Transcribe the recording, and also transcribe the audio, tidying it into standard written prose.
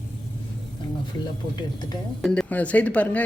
நாங்கள் ஃபுல்லாக போட்டு எடுத்துட்டேன். இந்த செய்து பாருங்கள்.